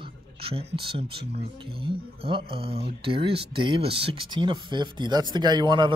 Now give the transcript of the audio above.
Trenton Simpson rookie. Uh-oh. Derius Davis, 16 of 50. That's the guy you want out of